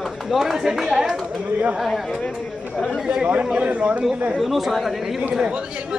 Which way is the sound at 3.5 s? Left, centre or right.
Right.